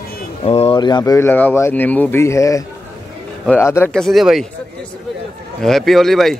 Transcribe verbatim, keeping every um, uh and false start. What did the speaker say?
और यहाँ पे भी लगा हुआ है, नींबू भी है। और अदरक कैसे दिया भाई? हैप्पी होली भाई।